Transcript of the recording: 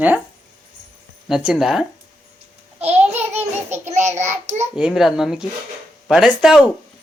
నచ్చిందా? ఏంటిది సిగ్నల్ రాట్లే. ఏమి రాదు మమ్మీకి, పడేస్తావు.